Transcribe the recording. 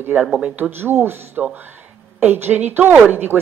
Dire, al momento giusto, e i genitori di questi.